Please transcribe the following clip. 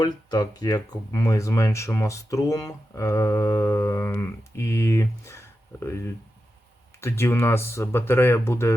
Так як ми зменшимо струм, і тоді у нас батарея буде.